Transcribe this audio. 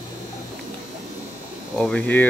Over here.